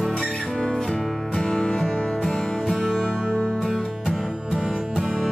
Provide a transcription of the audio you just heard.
(no speech)